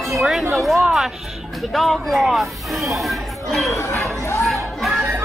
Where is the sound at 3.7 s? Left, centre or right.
Left.